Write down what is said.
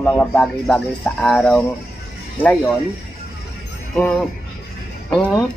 Mga bagay-bagay sa araw ngayon.